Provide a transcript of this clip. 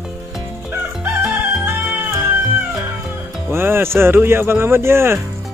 Wah, seru ya Bang Ahmad ya.